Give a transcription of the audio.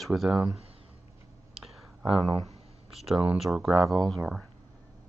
With I don't know, stones or gravels or.